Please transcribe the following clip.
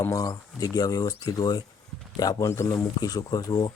જગ્યા વ્યવસ્થિત હોય ત્યાં પણ તમે મૂકી શકો છો.